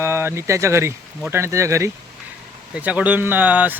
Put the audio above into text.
नित्याच्या घरी, मोठ्या नित्याच्या घरी. त्याच्याकडून.